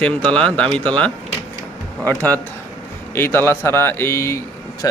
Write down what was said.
same তালা, দামি তালা, অর্থাৎ এই তালা ছাড়া এই